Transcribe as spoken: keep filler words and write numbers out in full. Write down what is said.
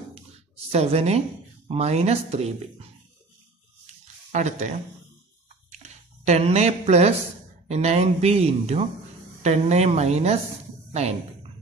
Seven A minus three B. അടുത്ത ten A plus nine B into ten A minus nine B.